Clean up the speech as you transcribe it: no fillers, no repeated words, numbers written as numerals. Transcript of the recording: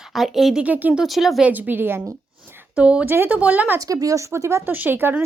আর এইদিকে কিন্তু ছিল ভেজ বিরিয়ানি। তো যেহেতু বললাম আজকে বৃহস্পতিবার, তো সেই কারণে।